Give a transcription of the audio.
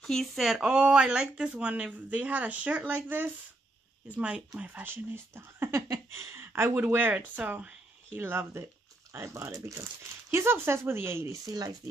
He said, oh, I like this one. If they had a shirt like this, he's my fashionista. I would wear it. So he loved it. I bought it because he's obsessed with the 80s. He likes the